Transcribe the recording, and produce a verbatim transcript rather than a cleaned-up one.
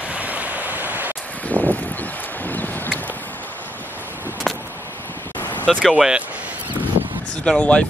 Let's go weigh it. This has been a life.